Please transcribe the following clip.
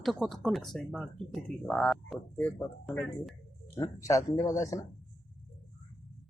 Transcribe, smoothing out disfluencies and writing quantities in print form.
তো কতক্ষণ লাগছে বা কি থেকে? লাভ করতে কতক্ষণ লাগবে? হ্যাঁ, 3:30 বাজে আছে না?